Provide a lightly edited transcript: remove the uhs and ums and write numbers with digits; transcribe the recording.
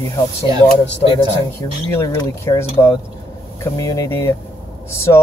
He helps a lot of startups, and he really, really cares about community. So.